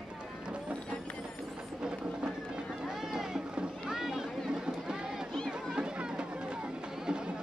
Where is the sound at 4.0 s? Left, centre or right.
Centre.